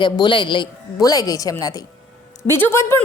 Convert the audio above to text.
બોલાઈ ગઈ છે એમનાથી. બીજું પદ પણ.